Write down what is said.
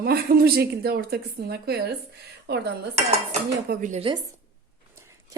Ama bu şekilde orta kısmına koyarız. Oradan da servisini yapabiliriz.